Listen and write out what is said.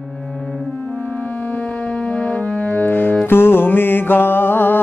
তুমি।